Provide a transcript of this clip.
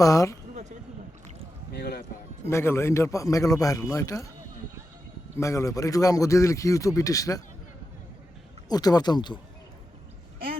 পাহাড়। মেঘালয় পাহাড়। মেঘালয়, ইন্ডিয়ার মেঘালয় পাহাড় না এটা? মেঘালয় পাহাড়। এটুকু আমাকে দিয়ে দিলে কি হতো? ব্রিটিশরা উঠতে পারতাম তো।